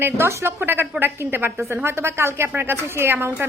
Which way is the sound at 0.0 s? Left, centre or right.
Right.